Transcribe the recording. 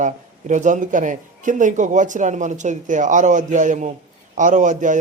ఈరోజు అందుకనే కింద ఇంకొక వచనాన్ని మనం చదివితే 6వ అధ్యాయము.